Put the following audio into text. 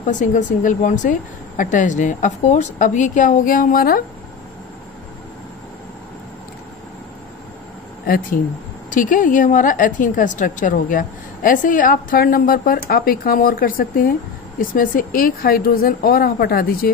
पर single single bond से attached है। ऑफ कोर्स अब ये क्या हो गया हमारा एथीन। ठीक है, ये हमारा एथीन का स्ट्रक्चर हो गया। ऐसे ही आप थर्ड नंबर पर आप एक काम और कर सकते हैं, इसमें से एक हाइड्रोजन और आप हटा दीजिए।